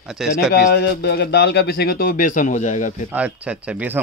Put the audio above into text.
अच्छा, चने का अगर दाल का पीसेंगे तो बेसन हो जाएगा फिर। अच्छा, बेसन।